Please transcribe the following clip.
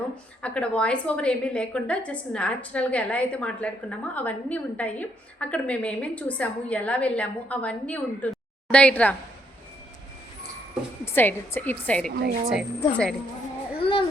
అక్కడ voice over ఏమీ లేకుండా జస్ట్ న్యాచురల్గా ఎలా అయితే మాట్లాడుకున్నామో అవన్నీ ఉంటాయి. అక్కడ మేము ఏమేమి చూసాము, ఎలా వెళ్ళాము, అవన్నీ ఉంటుంది. ఇట్రా, ఇటు సైడ్, ఇటు సైడ్, ఇటు సైడ్, ఇటు సైడ్.